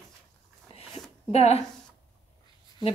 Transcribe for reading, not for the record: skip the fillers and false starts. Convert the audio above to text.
Да.